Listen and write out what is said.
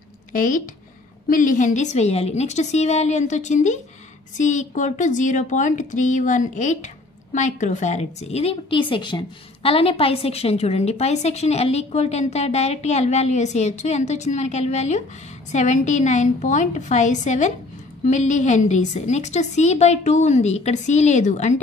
8 milli henries వేయాలి. Next C value ఎంత వచ్చింది? C equal to 0.318 microfarads. ఇది టీ సెక్షన్. అలానే పై సెక్షన్ చూడండి. పై section L equal to ఎంత? డైరెక్ట్గా ఎల్ వాల్యూ వేసేయచ్చు. ఎంత వచ్చింది మనకి L value? 79.57 milli henries. Next C by 2 ఉంది, ఇక్కడ సి లేదు అంటే.